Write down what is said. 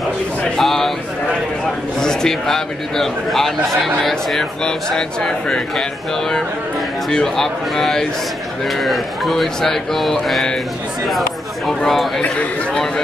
This is Team 5. We did the on-machine mass airflow sensor for Caterpillar to optimize their cooling cycle and overall engine performance.